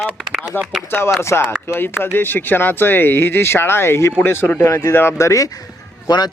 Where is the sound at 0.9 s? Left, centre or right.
Left.